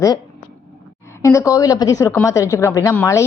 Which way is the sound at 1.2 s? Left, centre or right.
Left.